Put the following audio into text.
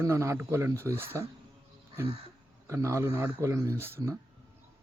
నాటుకోళ్ళను చూపిస్తా. నేను ఒక 4 నాటుకోళ్ళను పెంచుతున్నా.